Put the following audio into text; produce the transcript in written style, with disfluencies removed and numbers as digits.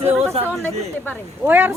অন্যায় করতে পারে। ওই আর।